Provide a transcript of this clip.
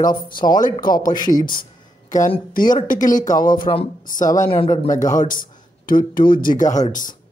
Of solid copper sheets can theoretically cover from 700 MHz to 2 GHz.